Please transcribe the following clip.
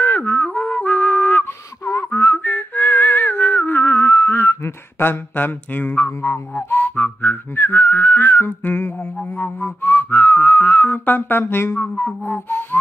Pam pam pam pam.